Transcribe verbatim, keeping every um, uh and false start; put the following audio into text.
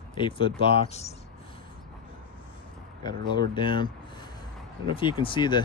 Eight foot box. Got her lowered down. I don't know if you can see the